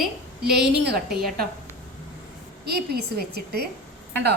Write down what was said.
Lining cut ചെയ്യാം കേട്ടോ. ഈ പീസ് വെച്ചിട്ട് കണ്ടോ.